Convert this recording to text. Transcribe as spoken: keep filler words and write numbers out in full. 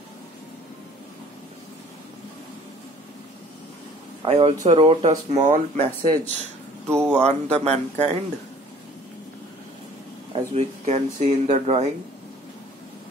I also wrote a small message to warn the mankind, as we can see in the drawing.